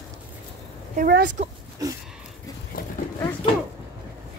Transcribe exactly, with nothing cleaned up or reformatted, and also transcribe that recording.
Hey, Rascal. Rascal.